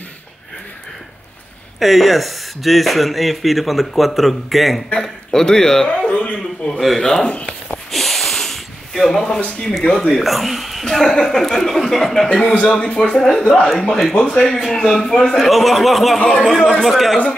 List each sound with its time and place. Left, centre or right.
1.8 s speech: centre
4.9 s a man's voice: centre
6.0 s a sound: left
6.8 s speech: centre
7.9 s snort: centre
9.2 s speech: centre
12.5 s speech: left
13.1 s speech: centre
14.1 s speech: centre
14.4 s speech: centre